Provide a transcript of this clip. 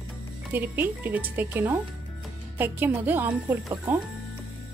திருப்பி இப்படி வச்சு தைக்கணும். தைக்கும் போது ஆம்ஹோல் பக்கம்.